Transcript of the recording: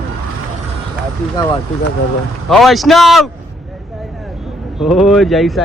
वाटिका वाटिका कर. हो वैष्णव, हो जय.